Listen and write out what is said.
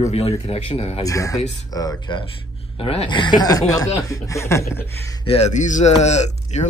Reveal your connection to how you got these? Cash. All right. Well done. Yeah, these, you're